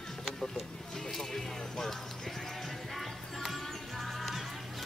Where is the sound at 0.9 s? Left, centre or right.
Centre.